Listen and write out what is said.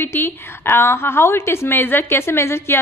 How it is measure, कैसे major किया।